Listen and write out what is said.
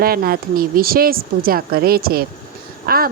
ભોળાનાથની વિશેષ પૂજા કરે છે. આ.